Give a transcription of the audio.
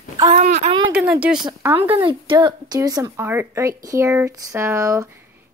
I'm gonna do some art right here, so.